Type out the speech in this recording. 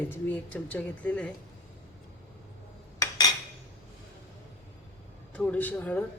मी एक चमचा घेतलेला आहे. थोडीशी हळद.